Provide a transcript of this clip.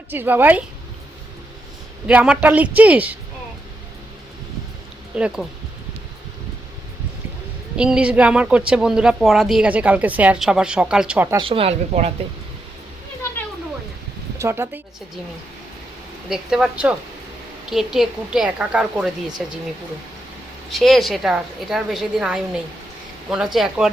করছিস বাবাই? গ্রামারটা লিখছিস? লেখো। ইংলিশ গ্রামার করছে বন্ধুরা, পড়া দিয়ে গেছে কালকে স্যার, সবার সকাল 6টার সময় আসবে পড়াতে। 6টাতেই জিমি, দেখতে পাচ্ছ কেটে কুটে একাকার করে দিয়েছে জিমি, পুরো শেষ। এটার বেশি দিন আয়ু নেই মনে হচ্ছে। একবার।